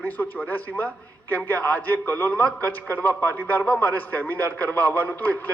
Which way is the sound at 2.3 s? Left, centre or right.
Centre.